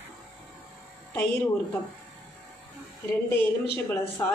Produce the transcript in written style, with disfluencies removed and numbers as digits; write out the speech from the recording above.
தயிர் 1 கப், 2 எலுமிச்சைப்பழ சாறு.